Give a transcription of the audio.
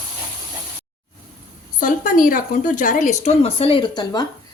ಸ್ವಲ್ಪ ನೀರು ಹಾಕ್ಕೊಂಡು ಜಾರಲ್ಲಿ ಎಷ್ಟೊಂದು ಮಸಾಲೆ ಇರುತ್ತಲ್ವ.